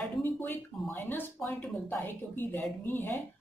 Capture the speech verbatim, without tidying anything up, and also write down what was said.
Redmi को एक minus point मिलता है क्योंकि Redmi है।